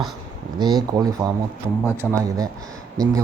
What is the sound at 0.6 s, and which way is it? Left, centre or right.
Speech, centre.